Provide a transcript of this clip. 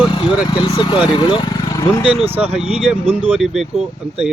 ಇವರ ಕೆಲಸ ಕಾರ್ಯಗಳು ಮುಂದೆನೂ ಸಹ ಹೀಗೆ ಮುಂದುವರಿಬೇಕು ಅಂತ.